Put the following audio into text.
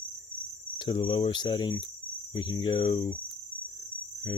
To the lower setting. We can go.